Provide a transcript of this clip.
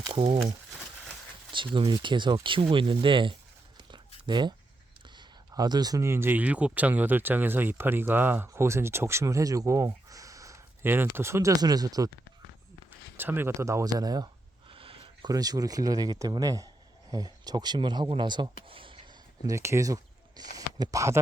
놓고 지금 이렇게 해서 키우고 있는데, 네, 아들순이 이제 7장 8장에서 이파리가 거기서 이제 적심을 해주고, 얘는 또 손자순에서 또 참외가 또 나오잖아요. 그런 식으로 길러내기 때문에, 예, 적심을 하고 나서 이제 계속 바닥.